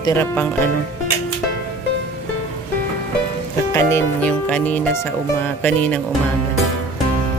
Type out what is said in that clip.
Tira pang ano, kakanin yung kanina sa kaninang umaga.